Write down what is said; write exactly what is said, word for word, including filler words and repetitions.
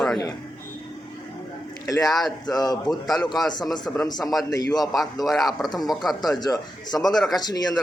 એટલે આ અ, ભુજ તાલુકા સમસ્ત બ્રહ્મ સમાજને યુવા પાંખ દ્વારા આ પ્રથમ વખત જ સમગ્ર કચ્છની અંદર.